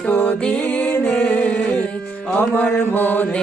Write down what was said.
দিনে আমার মনে।